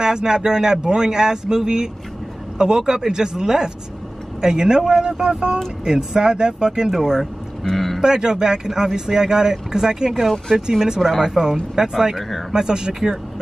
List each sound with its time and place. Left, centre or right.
0.0 s speech: right
6.9 s speech: centre
7.6 s a sound: centre
8.0 s speech: right
12.5 s speech: right